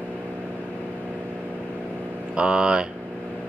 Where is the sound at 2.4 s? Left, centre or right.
Centre.